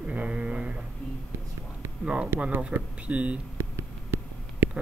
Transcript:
Log 1 over P.